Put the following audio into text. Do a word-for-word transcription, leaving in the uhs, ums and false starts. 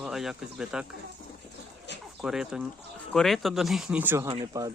А якось би так в корито, в корито до них нічого не падає.